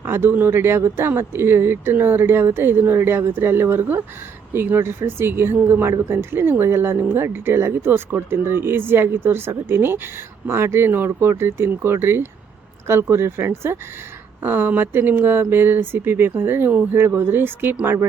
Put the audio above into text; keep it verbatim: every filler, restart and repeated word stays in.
ಅದೂ ರೆಡಿ ಆಗುತ್ತೆ ಮತ್ತು ಹಿಟ್ಟನ್ನು ರೆಡಿ ಆಗುತ್ತೆ, ಇದನ್ನು ರೆಡಿ ಆಗುತ್ತೆ ರೀ ಅಲ್ಲಿವರೆಗೂ. ಈಗ ನೋಡಿರಿ ಫ್ರೆಂಡ್ಸ್, ಈಗ ಹೆಂಗೆ ಮಾಡ್ಬೇಕಂತ ಹೇಳಿ ನಿಮ್ಗೆ ಎಲ್ಲ ನಿಮ್ಗೆ ಡೀಟೇಲಾಗಿ ತೋರಿಸ್ಕೊಡ್ತೀನಿ ರೀ. ಈಸಿಯಾಗಿ ತೋರ್ಸಕತ್ತೀನಿ, ಮಾಡಿರಿ, ನೋಡ್ಕೊಡ್ರಿ, ತಿನ್ಕೊಡ್ರಿ, ಕಲ್ಕೊರಿ ಫ್ರೆಂಡ್ಸ್. ಮತ್ತು ನಿಮ್ಗೆ ಬೇರೆ ರೆಸಿಪಿ ಬೇಕಂದರೆ ನೀವು ಹೇಳ್ಬೋದು ರೀ, ಸ್ಕಿಪ್ ಮಾಡಬೇಡ.